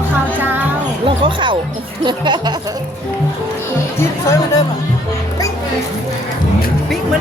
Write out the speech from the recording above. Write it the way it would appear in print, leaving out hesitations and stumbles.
ข้าวเจ้า ลงเขาเข่า จิ้มสวยเหมือนเดิมอ่ะ ปิ๊ง ปิ๊งเหมือน